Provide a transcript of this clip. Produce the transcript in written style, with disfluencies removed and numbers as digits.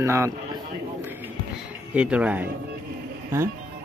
Not eat rice. Huh?